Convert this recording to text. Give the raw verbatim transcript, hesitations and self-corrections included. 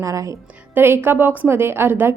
आहे. तर एका बॉक्समध्ये अर्धा.